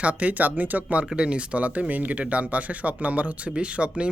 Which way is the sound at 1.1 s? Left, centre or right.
Right.